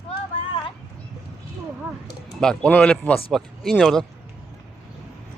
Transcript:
Bak onu öyle yapamaz. Bak in oradan.